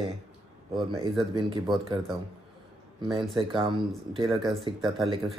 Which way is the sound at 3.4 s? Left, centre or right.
Centre.